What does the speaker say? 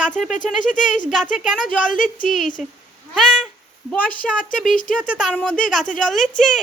গাছের পেছনে এসেছিস, গাছে কেন জল দিচ্ছিস? হ্যাঁ, বর্ষা হচ্ছে, বৃষ্টি হচ্ছে, তার মধ্যেই গাছে জল দিচ্ছিস।